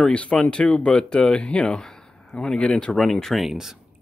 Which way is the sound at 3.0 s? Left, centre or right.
Centre.